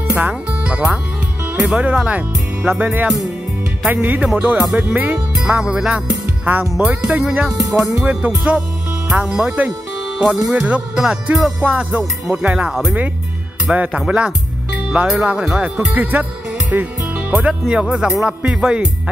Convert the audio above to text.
Sáng và thoáng. Thì với đôi loa này là bên em thanh lý được một đôi ở bên Mỹ mang về Việt Nam, hàng mới tinh luôn nhá, còn nguyên thùng xốp, hàng mới tinh, còn nguyên thùng xốp, tức là chưa qua sử dụng một ngày nào ở bên Mỹ, về thẳng Việt Nam. Và đôi loa có thể nói là cực kỳ chất. Thì có rất nhiều các dòng loa PV.